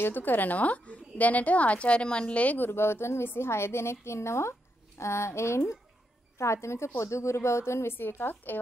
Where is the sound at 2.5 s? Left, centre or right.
Left.